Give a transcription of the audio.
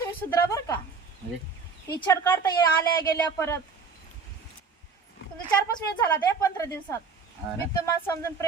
तुम्ही सुधरा बरं का. म्हणजे? ही छड काढता ये आल्या गेल्या परत. तुमचं 4-5 वेळ झाला ते 15 दिवसात. हा ना? मी तुम्हाला समजून.